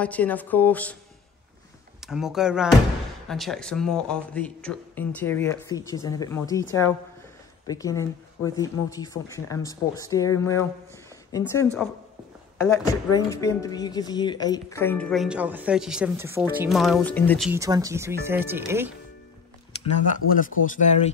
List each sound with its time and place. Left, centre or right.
0.0 s a woman's voice: centre
2.0 s a woman's voice: centre
7.6 s a woman's voice: centre
20.3 s speech: left